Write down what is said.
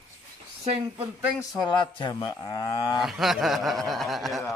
Sing penting salat jamaah.